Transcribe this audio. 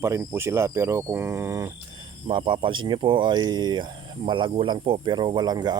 Pa rin po sila, pero kung mapapansin nyo po ay malago lang po pero walang.